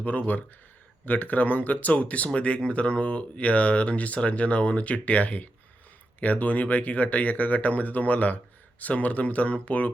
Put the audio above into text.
बरोबर गट क्रमांक 34मध्ये एक मित्रांनो या रणजित सरांच्या नावानं चिठ्ठी आहे. या दोन्हीपैकी एका गटामध्ये तुम्हाला समर्थ मित्रांनो.